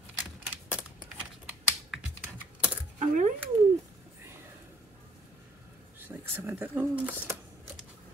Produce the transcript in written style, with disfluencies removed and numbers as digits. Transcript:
I really Just like some of those.